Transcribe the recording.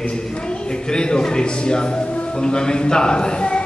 E credo che sia fondamentale.